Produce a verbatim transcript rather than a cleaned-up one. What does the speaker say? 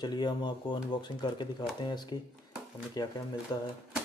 चलिए हम आपको अनबॉक्सिंग करके दिखाते हैं इसकी, हमें क्या क्या मिलता है।